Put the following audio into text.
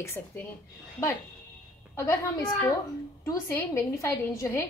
देख सकते हैं। बट अगर हम इसको 2 से मैग्नीफाइड रेंज जो है।